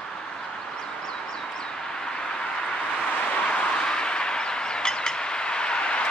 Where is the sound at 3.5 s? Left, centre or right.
Left.